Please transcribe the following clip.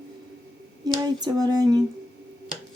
Яйця варені.